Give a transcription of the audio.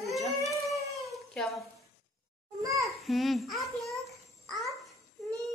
पूजा क्या हुआ? आप।